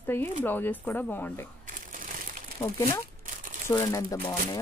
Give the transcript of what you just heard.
వస్తాయి, బ్లౌజెస్ కూడా బాగుంటాయి. ఓకేనా? చూడండి ఎంత బాగున్నాయో.